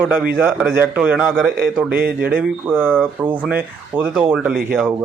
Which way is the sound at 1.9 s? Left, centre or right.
Right.